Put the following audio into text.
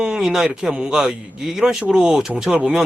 이나 이렇게 뭔가 이런 식으로 정책을 보면.